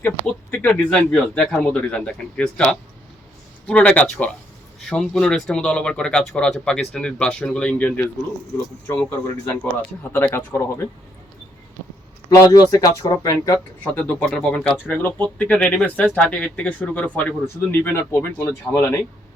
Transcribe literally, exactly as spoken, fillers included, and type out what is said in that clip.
প্রত্যেকটা design viewers দেখার মতো ডিজাইন। দেখেন, ড্রেসটা পুরোটা কাজ করা, সম্পূর্ণ ড্রেসটার মধ্যে অল ওভার করে কাজ করা আছে। পাকিস্তানি ভার্সনগুলো, ইন্ডিয়ান ড্রেসগুলো, এগুলো খুব চমৎকার করে ডিজাইন করা আছে। হাতাটা কাজ করা হবে, প্লাজো আছে কাজ করা, প্যান্ট কাট, সাথে দোপাট্টা পাবেন কাজ করা। এগুলো প্রত্যেকটা readymade size thirty eight থেকে শুরু করে ফর্টি ফোর। শুধু নিবেন আর পরবেন, কোনো ঝামেলা নেই।